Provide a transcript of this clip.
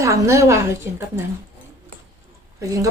ถามเน้อว่าข้อยกิ๋นกับหยัง ข้อยกิ๋นกั